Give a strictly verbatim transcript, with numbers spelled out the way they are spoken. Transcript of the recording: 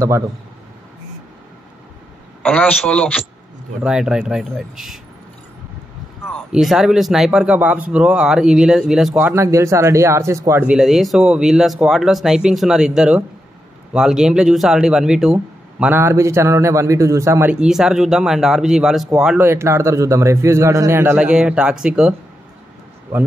పాటు. అన్నా solo. Right right right right. ఈసారి వీళ్ళు స్నైపర్ కా Bob's bro. Are ఈ వీళ్ళ వీళ్ళ స్క్వాడ్ నాకు తెలుసు already, RC squad వీళ్ళది. సో వీళ్ళ స్క్వాడ్లో స్నైపింగ్స్ ఉన్నారు ఇద్దరు. వాళ్ళ గేమ్ ప్లే చూసా already one వి టూ, మన ఆర్బీజీ ఛానల్లోనే వన్ వి టూ చూసా. మరి ఈసారి చూద్దాం. అండ్ ఆర్బీజీ వాళ్ళ స్క్వాడ్లో ఎట్లా ఆడతారో చూద్దాం. రెఫ్యూజ్ గార్డ్ ఉంది అండ్ అలాగే టాక్సిక్. వన్.